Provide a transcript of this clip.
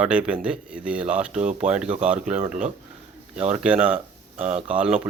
అయిపోయింది. ఇది లాస్ట్ పాయింట్కి ఒక 6 కిలోమీటర్లు. ఎవరికైనా కాలు నొప్పులు.